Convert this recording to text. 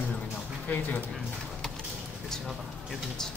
그냥 홈페이지가 되는 거야. 그치, 봐봐. 이렇게 됐지.